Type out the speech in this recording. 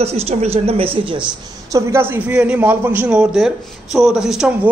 The system will send the messages. So because if you any malfunction over there, so the system